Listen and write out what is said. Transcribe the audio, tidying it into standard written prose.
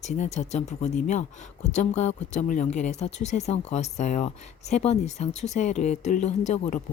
위치는 저점 부근이며 고점과 고점을 연결해서 추세선 그었어요. 3번 이상 추세를 뚫는 흔적으로.